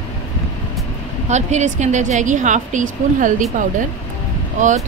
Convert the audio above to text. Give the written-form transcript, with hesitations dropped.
और फिर इसके अंदर जाएगी ½ टी स्पून हल्दी पाउडर और।